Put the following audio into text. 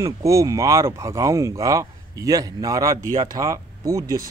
को मार भगाऊंगा, यह नारा दिया था पूज्य।